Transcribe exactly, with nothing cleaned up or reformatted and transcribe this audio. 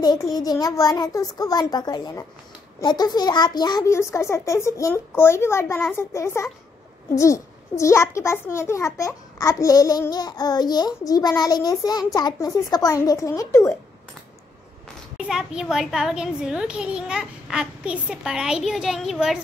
देख लीजिएगा, वन है तो उसको वन पकड़ लेना, नहीं तो फिर आप यहाँ भी यूज़ कर सकते हैं, यानी कोई भी वर्ड बना सकते हैं। जैसा जी, जी आपके पास नहीं है तो यहाँ पे आप ले लेंगे, ये जी बना लेंगे इसे, एंड चार्ट में से इसका पॉइंट देख लेंगे टू है। आप ये word power game ज़रूर खेलिएगा, आपकी इससे पढ़ाई भी हो जाएंगी, वर्ड्स।